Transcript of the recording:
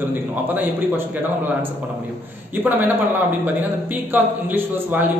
தெரிஞ்சுக்கணும். அப்பதான் எப்படி கொஸ்டின் கேட்டாலும் நம்மளால ஆன்சர் பண்ண முடியும். இப்போ நம்ம என்ன பண்ணலாம் அப்படின்னு பார்த்தீங்கன்னா, இந்த peacock English verse volume.